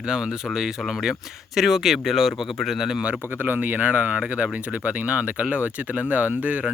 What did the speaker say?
தான் வந்து சொல்ல முடியும். சரி ஓகே, இப்படியெல்லாம் ஒரு பக்கம் போயிட்டு இருந்தாலும் மறுபக்கத்தில் வந்து என்னடா நடக்குது அப்படின்னு சொல்லி பார்த்தீங்கன்னா, அந்த கல்லை வச்சதுலேருந்து வந்து